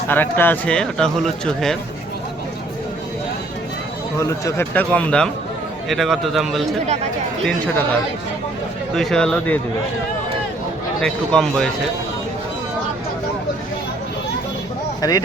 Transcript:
আর একটা আছে, ওটা হলুদ চোখের। হলুদ চোখেরটা কম দাম। এটা কত দাম বলছে? 300 টাকা। 200 হলেও দিয়ে দিবে। এটা একটু কম বয়সের। আর এটা।